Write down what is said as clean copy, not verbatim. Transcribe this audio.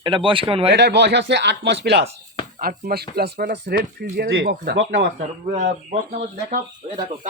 এটা বয়স কেমন ভাই? এটার বয়স আছে 8 মাস প্লাস। 8 মাস plus minus, red Friesian বকনা। বকনা বাচ্চা, বকনা বাচ্চা দেখা, এ দেখো।